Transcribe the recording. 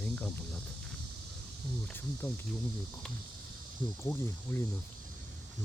인가 몰라도. 첨단 기공이 큰 고기 올리는.